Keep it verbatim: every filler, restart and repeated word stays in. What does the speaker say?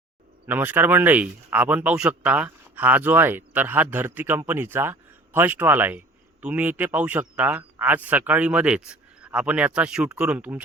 नमस्कार मंडळी, आपण पाहू शकता हा जो आहे तर हा धरती कंपनीचा फर्स्ट वाल आहे. तुम्ही इथे पाहू शकता, आज सकाळीमध्येच आपण याचा शूट करून तुमच्या.